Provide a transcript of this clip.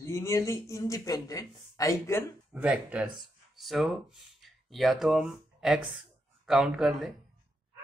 Linearly independent eigen vectors. So या तो हम x count कर ले।